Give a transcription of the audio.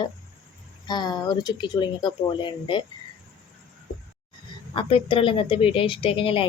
ഒരു ചുക്കി ചുളുങ്ങിയൊക്കെ പോലെ ഉണ്ട്. അപ്പോൾ ഇത്രയുള്ള ഇന്നത്തെ വീഡിയോ. ഇഷ്ടമായി കഴിഞ്ഞാൽ.